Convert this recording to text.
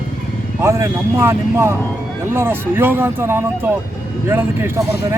ಆದರೆ ನಮ್ಮ ನಿಮ್ಮ ಎಲ್ಲರ ಸುಯೋಗ ಅಂತ ನಾನಂತೂ ಹೇಳೋದಕ್ಕೆ ಇಷ್ಟಪಡ್ತೇನೆ.